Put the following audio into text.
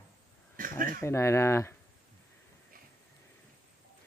Đấy, cái này là.